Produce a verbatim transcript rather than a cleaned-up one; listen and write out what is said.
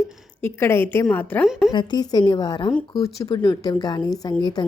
ఇక్కడైతే మాత్రం ప్రతి శనివారం కూచిపూడి నృత్యం కానీ సంగీతం.